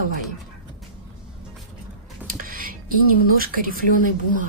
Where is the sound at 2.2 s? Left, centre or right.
Right.